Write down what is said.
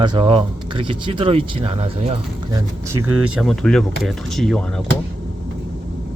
그렇게 찌들어 있진 않아서요. 그냥 지그시 한번 돌려볼게요. 토치 이용 안 하고.